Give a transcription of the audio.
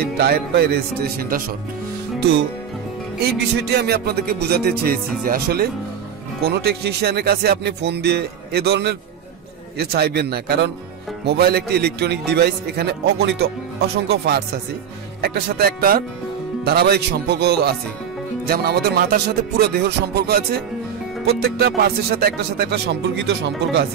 Diode বা রেজিস্ট্রেশনটা short. তো এই বিষয়টি আমি আপনাদেরকে বোঝাতে চেয়েছি যে আসলে কোনো টেকনিশিয়ানের কাছে আপনি ফোন দিয়ে এ ধরনের চাইবেন না, কারণ মোবাইল একটি ইলেকট্রনিক ডিভাইস, এখানে অগণিত অসংখ্য পার্টস আছে, একটার সাথে একটা ধারাবাহিক সম্পর্ক আছে। যেমন আমাদের মাথার সাথে পুরো দেহের সম্পর্ক আছে, প্রত্যেকটা পার্টসের সাথে একটার সাথে একটা সম্পর্কিত সম্পর্ক আছে।